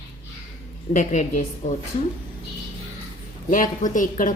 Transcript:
Decorate చేసుకోవచ్చు. లేకపోతే ఇక్కడ.